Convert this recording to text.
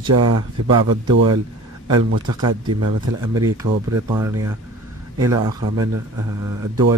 في بعض الدول المتقدمة مثل أمريكا وبريطانيا إلى آخره من الدول.